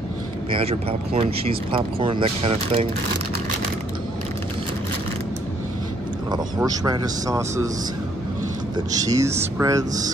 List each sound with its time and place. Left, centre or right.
0.7 s a man's voice: centre
6.3 s a man's voice: centre
8.7 s a man's voice: centre